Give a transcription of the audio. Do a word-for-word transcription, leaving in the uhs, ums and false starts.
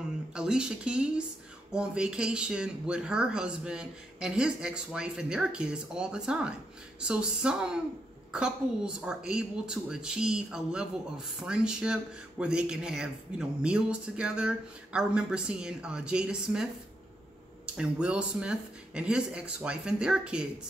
Alicia Keys on vacation with her husband and his ex-wife and their kids all the time. So some couples are able to achieve a level of friendship where they can have, you know, meals together. I remember seeing uh, Jada Smith and Will Smith and his ex-wife and their kids.